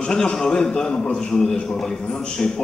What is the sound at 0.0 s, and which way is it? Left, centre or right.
A man's voice, centre.